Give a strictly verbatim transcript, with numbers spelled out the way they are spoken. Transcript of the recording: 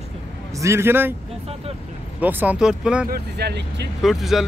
Zilkinang to'qson to'rt bilan. To'qson to'rt bilan to'rt yuz ellik ikki. to'rt yuz ellik.